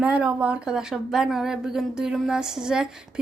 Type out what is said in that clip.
Merhaba arkadaşlar, ben Ara. Bugün duyurumdan size.